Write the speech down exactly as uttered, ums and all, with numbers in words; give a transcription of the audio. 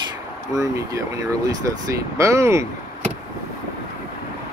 Room you get when you release that seat. Boom!